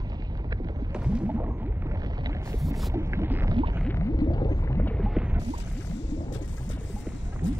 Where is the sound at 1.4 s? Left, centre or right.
Right.